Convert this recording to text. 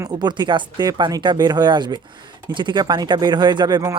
উপর থেকে আস্তে পানিটা বের হয়ে আসবে, নিচে থেকে পানিটা বের হয়ে যাবে এবং।